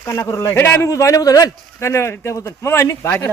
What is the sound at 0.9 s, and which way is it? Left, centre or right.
A man's voice, left.